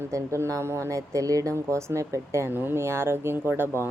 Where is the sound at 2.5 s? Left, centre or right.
Right.